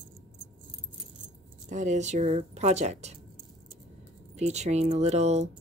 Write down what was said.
That is your project, featuring the little